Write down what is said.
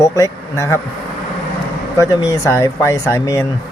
โฟกเล็กนะครับ ก็จะมีสายไฟสายเมน